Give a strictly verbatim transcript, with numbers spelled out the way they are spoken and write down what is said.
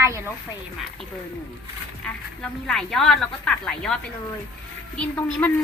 Yellow Flame อะไอเบอร์หนึ่งอะเรามีหลายยอดเราก็ตัดหลายยอดไปเลย ดินตรงนี้มัน